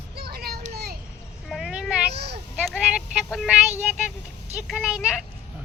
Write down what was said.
मग मी दगडाला फेकून मार येतात, चिखल आहे ना.